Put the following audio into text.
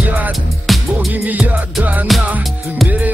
याद बोहेमिया दाना मेरे।